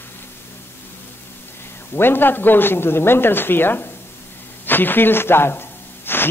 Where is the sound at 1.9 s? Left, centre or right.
Left.